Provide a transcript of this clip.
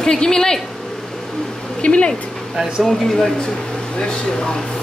Okay, give me light. Give me light. All right, someone give me light too. That shit on.